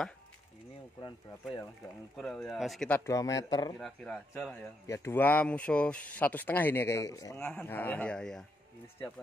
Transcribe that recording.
Ini ukuran berapa ya, Mas? Gak ngukur ya. Sekitar 2 meter. Kira-kira aja lah ya. Ya 2 musuh 1,5 ini kayak. 1,5. Nah, ya. Ini setiap.